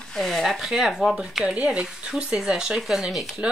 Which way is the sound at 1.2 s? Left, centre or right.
Centre.